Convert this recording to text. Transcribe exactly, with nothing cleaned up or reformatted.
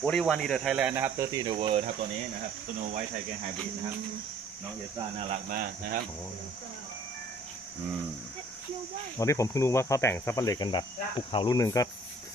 Only one in the Thailand นะครับ thirty in the world นะครับตัวนี้นะครับ Snow White Tiger Hybrid นะครับ น้องเอซ่าน่ารักมากนะครับ อืม ตอนนี้ผมเพิ่งรู้ว่าเขาแบ่ง separate กันแบบภูเขาลูกหนึ่งก็